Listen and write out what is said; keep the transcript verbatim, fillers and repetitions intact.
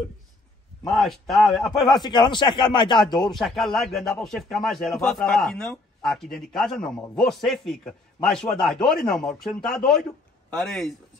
Mas tá, depois vai ficar lá no cercado mais das dores, o cercado lá é grande, dá pra você ficar mais ela. Vai pra lá. Aqui não? Aqui dentro de casa não, Mauro. Você fica. Mas sua das dores não, Mauro, porque você não tá doido. Parei.